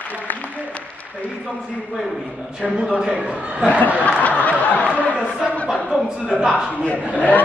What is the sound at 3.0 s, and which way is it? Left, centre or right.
Speech, centre.